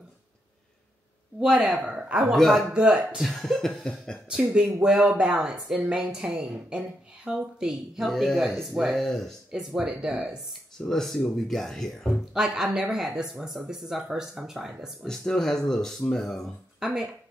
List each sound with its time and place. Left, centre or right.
1.4 s a woman's voice: centre
1.8 s a sound: centre
2.1 s speech: centre
2.7 s speech: centre
4.3 s a woman's voice: centre
9.8 s a woman's voice: centre
10.9 s speech: centre
15.0 s speech: centre